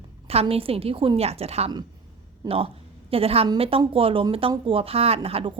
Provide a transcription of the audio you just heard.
ทำในสิ่งที่คุณอยากจะทำ เนาะอยากจะทำไม่ต้องกลัวล้มไม่ต้องกลัวพลาดนะคะทุกคน